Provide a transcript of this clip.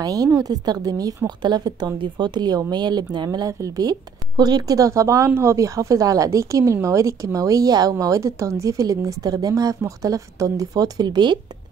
وتستخدميه في مختلف التنظيفات اليومية اللي بنعملها في البيت. وغير كده طبعا هو بيحافظ على ايديكي من المواد الكيماوية أو مواد التنظيف اللي بنستخدمها في مختلف التنظيفات في البيت.